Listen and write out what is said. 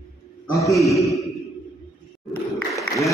Okay.